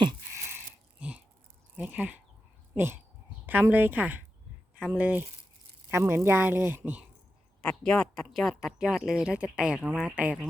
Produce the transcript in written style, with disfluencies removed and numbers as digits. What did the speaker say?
นี่ ไหมคะ นี่ ทำเลยค่ะ ทำเลย ทำเหมือนยายเลยนี่ ตัดยอดตัดยอดตัดยอดเลยแล้วจะแตกออกมาแตกออก